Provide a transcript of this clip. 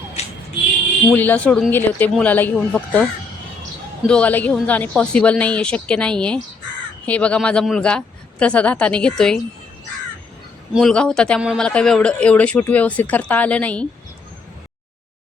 मुलीला सोडून गेले होते, मुलाला घेऊन फक्त. दोघाला घेऊन जाणे पॉसिबल नाही आहे, शक्य नाही आहे. हे बघा, माझा मुलगा प्रसाद हाताने घेतोय. मुलगा होता त्यामुळे मला काही एवढं एवढं शूट व्यवस्थित करता आलं नाही.